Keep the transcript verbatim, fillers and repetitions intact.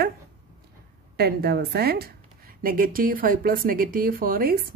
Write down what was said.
ten thousand. Negative five plus negative four is.